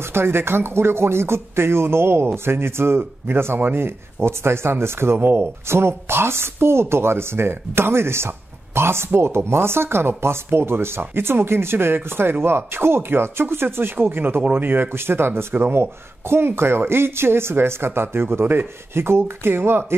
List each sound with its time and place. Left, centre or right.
0.0 s speech: right